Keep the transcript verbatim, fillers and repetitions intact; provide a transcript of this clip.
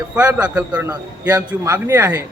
F I R दाखल करणं ही आमची मागणी आहे.